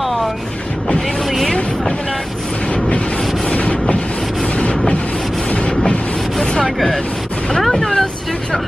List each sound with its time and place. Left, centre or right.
3.4 s wind noise: left
4.6 s vehicle: left
6.6 s a sound: centre
7.6 s vehicle: centre